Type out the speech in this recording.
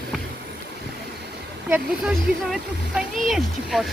Jakby coś, widzowie, to tutaj nie jeździ pociąg.